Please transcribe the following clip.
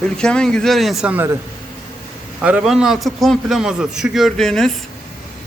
Ülkemin güzel insanları. Arabanın altı komple mazot. Şu gördüğünüz.